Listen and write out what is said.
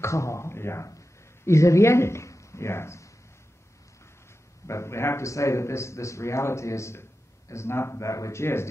Is a reality. Yes. But we have to say that this reality is not that which is.